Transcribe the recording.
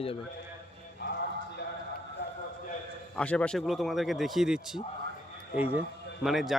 যাবে। আশেপাশেগুলো তোমাদেরকে দেখিয়ে দিচ্ছি। এই যে মানে।